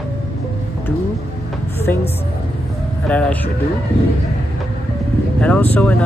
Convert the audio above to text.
Do things that I should do. And also when